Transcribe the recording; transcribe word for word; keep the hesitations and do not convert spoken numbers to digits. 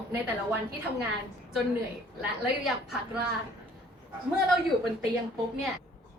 ในแต่ละวันที่ทำงานจนเหนื่อยและแล้วอยากพักร่าง เมื่อเราอยู่บนเตียงปุ๊บเนี่ย